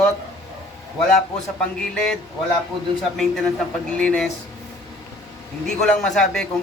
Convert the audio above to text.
Wala po sa panggilid, wala po dun sa maintenance ng paglilinis. Hindi ko lang masabi kung